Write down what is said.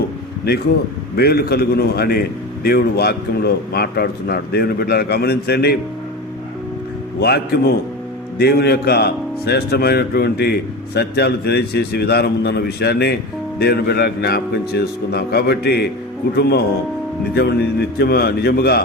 నీకు మేలు కలుగును అని దేవుడు వాక్యంలో మాట్లాడుతున్నాడు. దేవుని బిడ్డలారా గమనించండి, వాక్యము దేవుని యొక్క శ్రేష్టమైనటువంటి సత్యాలు తెలియచేసే విధానం ఉందన్న విషయాన్ని దేవుని బిడ్డ జ్ఞాపకం చేసుకుందాం. కాబట్టి కుటుంబం నిజముగా.